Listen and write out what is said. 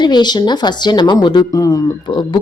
ரிசர்வேஷனை first நம்ம book.